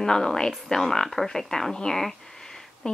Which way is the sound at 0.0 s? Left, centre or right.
Centre.